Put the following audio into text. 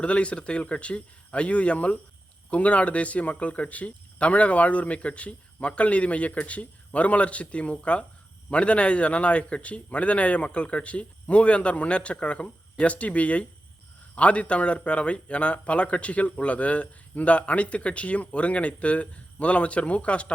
விடுதலை சிறுத்தைகள் கட்சி, IUML, Kongunadu தேசிய மக்கள் கட்சி, தமிழக வாழ்வுரிமை கட்சி, மக்கள் நீதி மைய கட்சி, மறுமலர்ச்சி திமுக, மனிதநேய ஜனநாயக கட்சி, மனிதநேய மக்கள் கட்சி, மூவேந்தர் முன்னேற்றக் கழகம், SDPI, ஆதித்தமிழர் பேரவை என பல கட்சிகள் உள்ளது. இந்த அனைத்து கட்சியும் ஒருங்கிணைத்து முதலமைச்சர் மு.க.